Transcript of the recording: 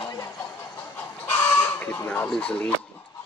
ឃ្លីបណាលឺសលេង។